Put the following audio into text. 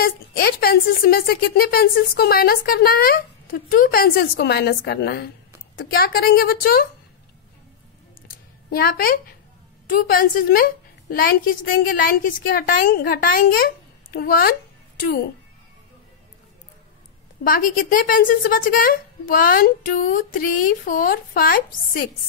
8 pencils में से कितने पेंसिल्स को माइनस करना है? तो 2 पेंसिल्स को माइनस करना है। तो क्या करेंगे बच्चों, यहाँ पे 2 पेंसिल्स में लाइन खींच देंगे, लाइन खींच के हटाएंगे, घटाएंगे 1 2। बाकी कितने पेंसिल्स बच गए? 1 2 3 4 5 6।